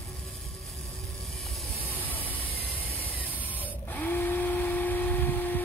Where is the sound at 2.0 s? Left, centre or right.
Left.